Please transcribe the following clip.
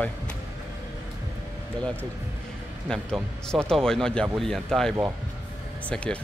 De lehet, hogy nem tudom. Szóval tavaly nagyjából ilyen tájba szekér.